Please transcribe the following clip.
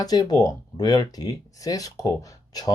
화재보험, 로열티, 세스코,